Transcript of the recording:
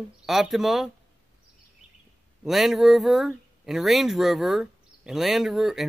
Optima, Land Rover, and Range Rover, and